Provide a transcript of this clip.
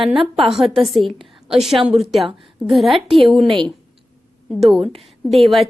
पाहत असेल अशा मूर्त्या घरात ठेवू नये. 2. देवाच्या.